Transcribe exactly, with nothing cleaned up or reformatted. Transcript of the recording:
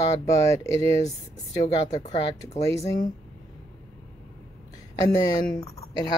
But it is still got the cracked glazing. And then it has